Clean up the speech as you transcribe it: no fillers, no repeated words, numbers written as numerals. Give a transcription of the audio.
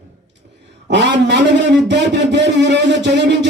ఆ నలుగురు విద్యార్థుల పేరు ఈ రోజు చదివించి.